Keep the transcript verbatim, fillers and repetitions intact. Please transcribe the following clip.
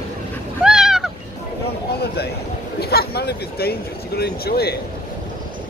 You're on holiday. It doesn't matter if it's dangerous, you've got to enjoy it.